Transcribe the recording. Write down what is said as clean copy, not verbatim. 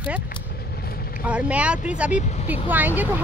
और मैं और प्रिंस अभी टिंकू आएंगे तो।